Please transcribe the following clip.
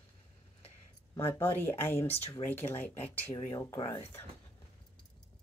My body aims to regulate bacterial growth.